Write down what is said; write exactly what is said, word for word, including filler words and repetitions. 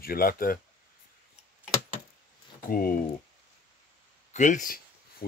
Gelată cu câlți.